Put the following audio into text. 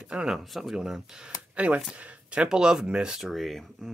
I don't know. Something's going on. Anyway, Temple of Mystery.